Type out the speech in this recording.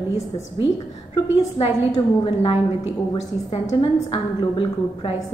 Released this week, rupee is likely to move in line with the overseas sentiments and global crude prices.